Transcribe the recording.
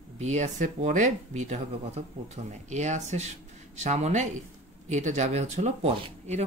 B আছে পরে, beta হবে কত প্রথমে, এ আছে সামনে, এটা যাবে হচ্ছিল পরে। এরকম।